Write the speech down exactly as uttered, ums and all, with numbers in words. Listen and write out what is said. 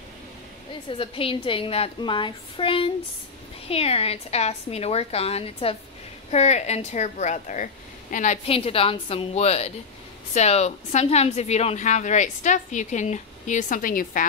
This is a painting that my friend's parents asked me to work on. It's of her and her brother, and I painted on some wood. So sometimes if you don't have the right stuff, you can use something you found.